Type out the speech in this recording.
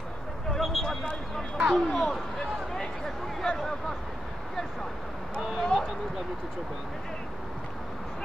No i ta noga mu tu trzeba.